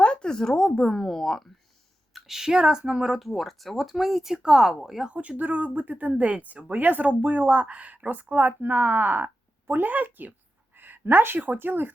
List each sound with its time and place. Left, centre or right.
0.0 s a sound: centre
0.8 s speech: centre
2.1 s speech: centre
3.2 s speech: centre
5.4 s a woman's voice: right